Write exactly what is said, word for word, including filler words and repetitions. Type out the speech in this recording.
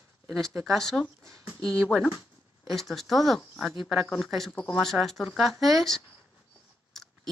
en este caso. Y bueno, esto es todo. Aquí para que conozcáis un poco más a las torcaces.